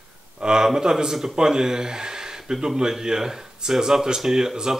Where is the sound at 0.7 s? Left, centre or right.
Centre.